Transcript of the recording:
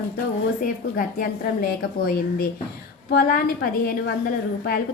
యోసేపుకు గత్యంతరం లేకపోయింది. పొలాన్ని 1500 రూపాయలకు.